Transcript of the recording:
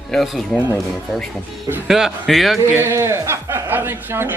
Yeah, this is warmer than the first one. Yeah, okay. Yeah. I think Sean.